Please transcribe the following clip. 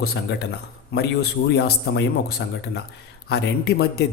సంఘటన మరియు సూర్యాస్తమయం ఒక సంఘటన. ఆ రెంటి మధ్య.